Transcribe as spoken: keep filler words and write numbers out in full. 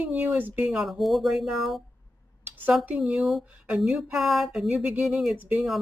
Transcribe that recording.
New is being on hold right now. Something new, a new path, a new beginning, it's being on